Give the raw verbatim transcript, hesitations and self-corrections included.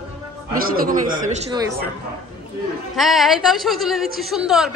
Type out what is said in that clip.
বৃষ্টি তো কমে গেছে, বৃষ্টি কমে গেছে। হ্যাঁ, এই তো আমি ছবি তুলে দিচ্ছি, সুন্দর।